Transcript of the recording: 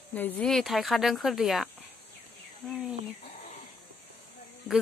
नै जि थाइखादों खोरदैया।